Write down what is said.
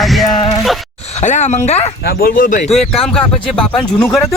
અલ્યા મંગા. હા, બોલ બોલ ભાઈ. તું એક કામ કર, પછી બાપાનું જૂનું ઘર હતું.